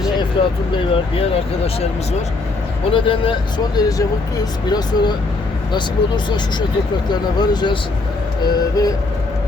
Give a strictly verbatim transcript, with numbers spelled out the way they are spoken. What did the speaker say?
Yine Eflatun Bey var, diğer arkadaşlarımız var. O nedenle son derece mutluyuz. Biraz sonra nasip olursa Şuşa topraklarına varacağız. Ee, ve